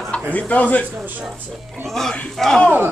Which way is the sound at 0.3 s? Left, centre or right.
Left.